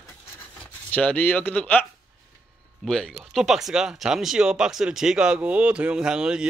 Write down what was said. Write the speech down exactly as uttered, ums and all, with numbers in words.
자, 리어 끝. 아! 뭐야 이거? 또 박스가. 잠시요. 박스를 제거하고 동영상을.